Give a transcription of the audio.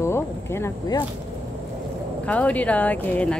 이렇게 해놨고요. 가을이라 이렇게.